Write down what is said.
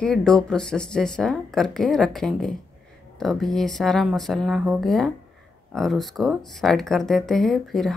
के dough process जैसा करके रखेंगे। तो अभी ये सारा मसलना हो गया और उसको साइड कर देते हैं। फिर।